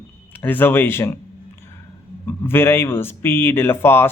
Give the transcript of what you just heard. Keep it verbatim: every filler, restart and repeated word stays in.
Reservation. விரைவு, speed இல்லை fast.